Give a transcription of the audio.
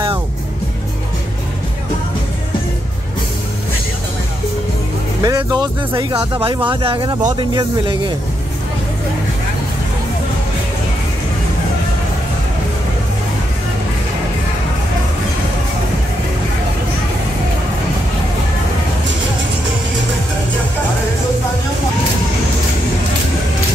आया हूँ। मेरे दोस्त ने सही कहा था भाई, वहाँ जाएगा ना बहुत इंडियंस मिलेंगे।